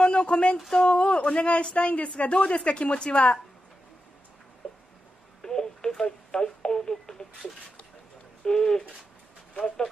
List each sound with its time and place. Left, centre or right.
0.0 s speech: left
5.4 s telephone: left
5.9 s speech: centre
6.3 s telephone: left
8.5 s speech: left
9.5 s speech: left